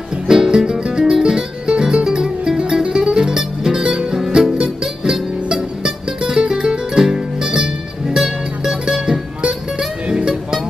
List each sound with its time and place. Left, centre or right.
0.3 s music: centre